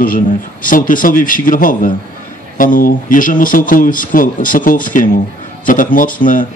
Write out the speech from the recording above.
Dożynek, sołtysowi wsi Grochowe, panu Jerzemu Sokołowskiemu za tak mocne